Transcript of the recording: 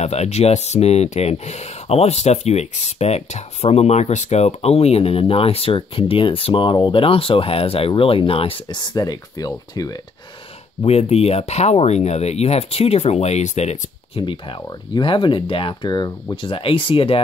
Adjustment and a lot of stuff you expect from a microscope, only in a nicer condensed model that also has a really nice aesthetic feel to it. With the powering of it, you have two different ways that it can be powered. You have an adapter, which is an AC adapter.